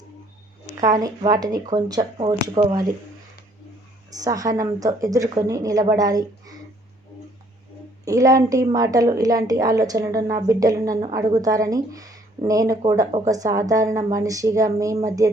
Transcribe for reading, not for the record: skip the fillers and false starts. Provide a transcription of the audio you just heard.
కానీ వాటిని కొంచెం ఓర్చుకోవాలి, సహనంతో ఎదుర్కొని నిలబడాలి. ఇలాంటి మాటలు, ఇలాంటి ఆలోచనలు నా బిడ్డలు నన్ను అడుగుతారని నేను కూడా ఒక సాధారణ మనిషిగా మీ మధ్య.